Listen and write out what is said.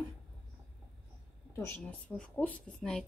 Тоже на свой вкус, вы знаете.